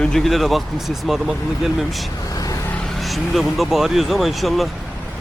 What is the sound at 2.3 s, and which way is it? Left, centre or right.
Vehicle, left.